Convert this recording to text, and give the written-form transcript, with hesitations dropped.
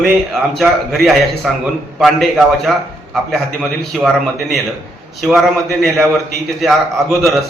मी आमच्या घरी आहे असे सांगून पांडे गावाच्या आपल्या हद्दीमधील शिवारामध्ये नेलं. शिवारामध्ये नेल्यावरती त्याचे अगोदरच.